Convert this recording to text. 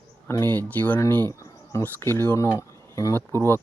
અને જીવનની મુશ્કેલીઓનો હિંમતપૂર્વક.